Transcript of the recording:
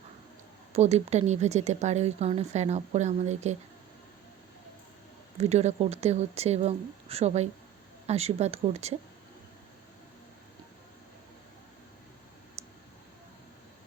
প্রদীপটা নিভে যেতে পারে, ওই কারণে ফ্যান অফ করে আমাদেরকে ভিডিওটা করতে হচ্ছে এবং সবাই আশীর্বাদ করছে।